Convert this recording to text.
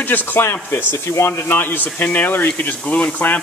Just clamp this. If you wanted to not use the pin nailer, you could just glue and clamp.